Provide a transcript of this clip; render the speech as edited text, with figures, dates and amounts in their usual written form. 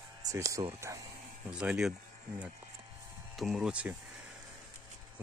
Цей сорт. Взагалі, як в тому році.